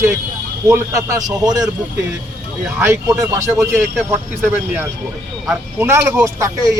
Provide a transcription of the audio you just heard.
কলকাতা শহরের বুকে এই হাইকোর্টের পাশে বলছে AK-47 নিয়ে আসবো, আর কুণাল ঘোষ তাকে।